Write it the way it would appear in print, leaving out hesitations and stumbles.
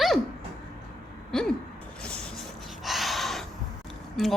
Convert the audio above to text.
이거.